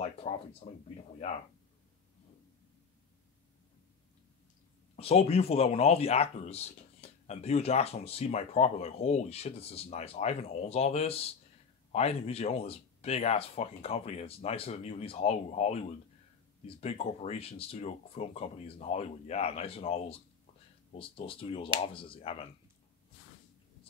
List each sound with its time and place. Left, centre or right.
0.2 s speech: left
4.9 s speech: left